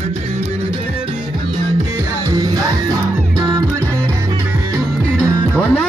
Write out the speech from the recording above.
Wallahi.